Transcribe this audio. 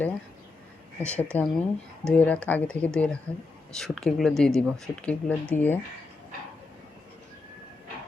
এর সাথে আমি ধুয়ে রাখা, আগে থেকে ধুয়ে রাখা শুটকিগুলো দিয়ে দিব। শুটকিগুলো দিয়ে।